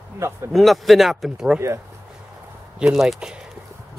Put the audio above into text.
Nothing. Nothing happened, bro. Yeah. You're like.